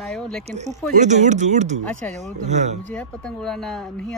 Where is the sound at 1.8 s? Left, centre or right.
Centre.